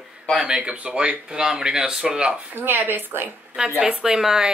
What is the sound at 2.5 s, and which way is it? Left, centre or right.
Speech, right.